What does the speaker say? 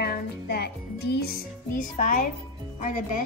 Found that these five are the best.